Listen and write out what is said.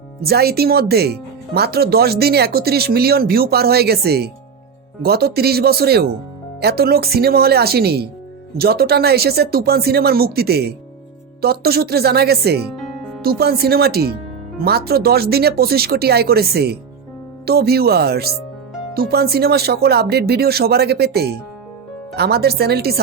যা ইতিমধ্যে মাত্র 10 দিনে 31 মিলিয়ন ভিউ পার হয়ে গেছে। গত 30 বছরেও এত লোক সিনেমা হলে আসেনি যতটা না এসেছে তুফান সিনেমার মুক্তিতে। তথ্যসূত্রে জানা গেছে, তুফান সিনেমাটি মাত্র 10 দিনে 25 কোটি আয় করেছে। তো ভিউয়ার্স, তুফান সিনেমার সকল আপডেট ভিডিও সবার আগে পেতে আমাদের চ্যানেলটি।